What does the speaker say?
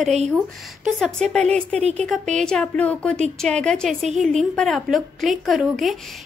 रही हूँ। तो सबसे पहले इस तरीके का पेज आप लोगों को दिख जाएगा। जैसे ही लिंक पर आप लोग क्लिक करोगे,